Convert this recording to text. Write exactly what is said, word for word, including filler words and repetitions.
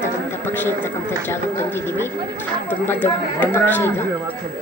ಇರ್ತಕ್ಕಂಥ ಪಕ್ಷಿ ಇರ್ತಕ್ಕಂಥ ಜಾಗಕ್ಕೆ ಬಂದಿದ್ದೀವಿ. ತುಂಬ ದೊಡ್ಡ ಪಕ್ಷಿ ಇದು.